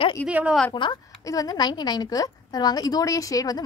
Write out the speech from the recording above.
இது எவ்வளோவா இருக்கும்னா இது வந்து 99க்கு தருவாங்க. இதோடைய ஷேட் வந்து.